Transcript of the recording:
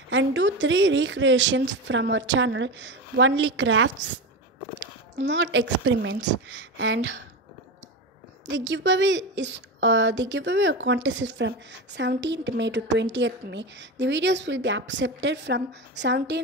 And do 3 recreations from our channel, Only Crafts, Not Experiments. And the giveaway or contest is from 17th May to 20th May. The videos will be accepted from 17th.